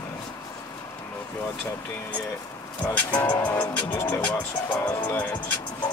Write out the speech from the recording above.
I don't know if y'all tapped in yet. A lot of people know, but just that while supplies last.